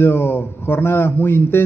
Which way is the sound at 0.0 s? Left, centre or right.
Left.